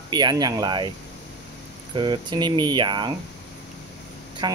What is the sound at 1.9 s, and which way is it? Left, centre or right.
Speech, centre.